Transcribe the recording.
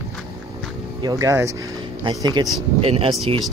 Yo guys, I think it's an STH.